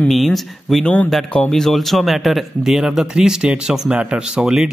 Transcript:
Means we know that comb is also a matter. There are the three states of matter: solid,